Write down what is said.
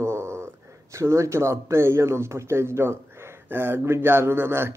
Sono troppe, io non potendo guidare una macchina.